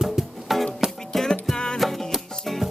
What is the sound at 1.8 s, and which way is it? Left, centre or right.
Music, centre.